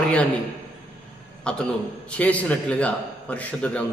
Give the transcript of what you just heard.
కార్యాన్ని అతను చేసినట్లుగా పరిశుద్ధ గ్రంథం.